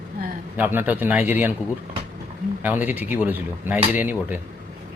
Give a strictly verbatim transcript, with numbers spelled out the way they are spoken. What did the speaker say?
হ্যাঁ। যে আপনারটা হচ্ছে নাইজেরিয়ান কুকুর। এখন দেখছি ঠিকই বলেছিল, নাইজেরিয়ানই বটে।